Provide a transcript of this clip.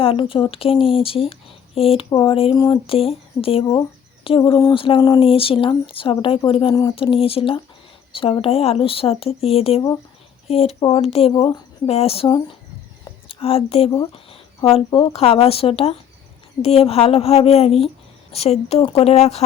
আলু চটকে নিয়েছি। এরপর এর মধ্যে দেব যে গুঁড়ো মশলাগুলো নিয়েছিলাম, সবটাই পরিমাণ মতো নিয়েছিলাম, সবটাই আলুর সাথে দিয়ে দেব। এরপর দেব বেসন আর দেব অল্প খাবার সোডা। দিয়ে ভালোভাবে আমি সেদ্ধ করে রাখা।